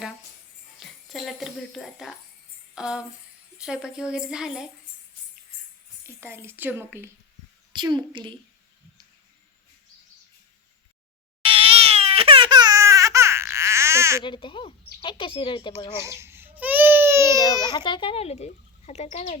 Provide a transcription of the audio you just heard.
चला तर भेटू आता. स्वयंपाकी वगैरे झालाय. इथं आली चिमुकली चिमुकली. कशी रडते? हाय हाय, कशी रडते बघा. हो बघा, हाताला काय लावलं ते? हाताला काय लावलं?